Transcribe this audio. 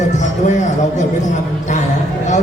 กิดทันด้วยอ่ะ เราเกิดไม่ทัน ตายแล้ว เรา